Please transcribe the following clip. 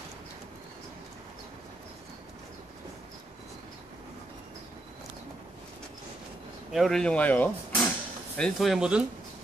에어를 이용하여 엔진통의 모든